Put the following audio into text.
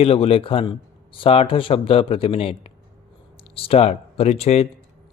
लघुलेखन, 60 शब्द प्रति minute. Start. परिच्छेद.